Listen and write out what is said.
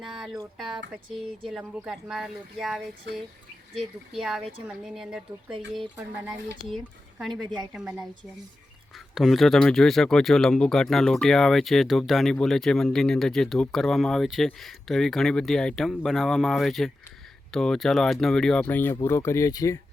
ના લોટા, પછી જે લંબુ ઘાટમાં લોટિયા આવે છે, જે ધૂપિયા આવે છે, મંદિરની અંદર ધૂપ કરીએ એ પણ બનાવીએ છીએ. ઘણી બધી આઈટમ બનાવી છે અમે. તો મિત્રો, તમે જોઈ શકો છો, લંબુ ઘાટના લોટિયા આવે છે, ધૂપદાની બોલે છે, મંદિરની અંદર જે ધૂપ કરવામાં આવે છે, તો એવી ઘણી બધી આઈટમ બનાવવામાં આવે છે. તો ચાલો, આજનો વિડીયો આપણે અહીંયા પૂરો કરીએ છીએ.